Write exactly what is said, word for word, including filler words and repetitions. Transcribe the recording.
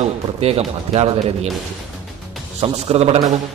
പ്രത്യേകം അധ്യാപകരെ നിയമിച്ചു. സംസ്കൃത പഠനവും.